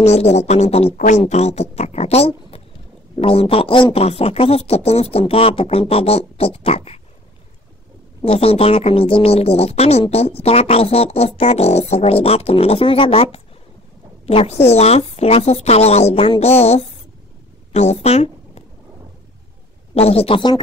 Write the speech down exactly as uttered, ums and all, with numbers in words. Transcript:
Gmail directamente a mi cuenta de TikTok, ¿ok? Voy a entrar, entras, la cosa es que tienes que entrar a tu cuenta de TikTok. Yo estoy entrando con mi Gmail directamente y te va a aparecer esto de seguridad, que no eres un robot. Lo giras, lo haces caber ahí donde es. Ahí está. Verificación.